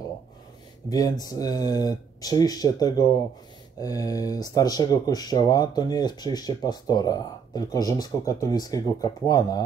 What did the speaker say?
Więc przyjście tego starszego kościoła to nie jest przyjście pastora, tylko rzymskokatolickiego kapłana.